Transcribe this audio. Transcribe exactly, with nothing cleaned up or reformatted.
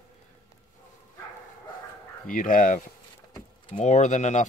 You'd have more than enough.